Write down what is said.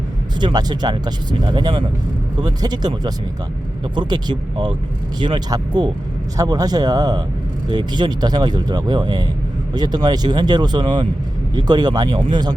수준을 맞출지 않을까 싶습니다. 왜냐면은 그분 퇴직금 못 줬습니까? 그렇게 기준을 잡고 사업을 하셔야 그 비전이 있다 생각이 들더라고요. 예. 어쨌든 간에 지금 현재로서는 일거리가 많이 없는 상태.